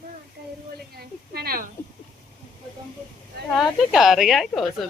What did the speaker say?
അതൊക്കെ അറിയാം.